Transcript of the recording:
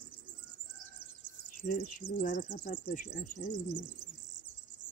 Şuraları kapat da şu aşağı inmesin.